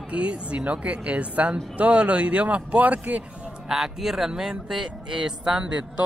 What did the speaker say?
Aquí, sino que están todos los idiomas, porque aquí realmente están de todo.